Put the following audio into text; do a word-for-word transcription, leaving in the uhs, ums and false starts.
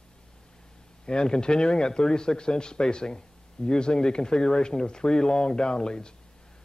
And continuing at thirty-six inch spacing, using the configuration of three long downleads.